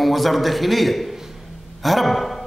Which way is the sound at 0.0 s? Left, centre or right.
Centre.